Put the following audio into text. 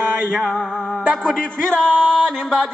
Ɗakkudi firaani mbaadi.